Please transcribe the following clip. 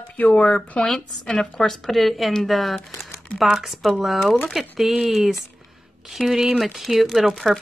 Your points, and of course put it in the box below. Look at these cutie McCute little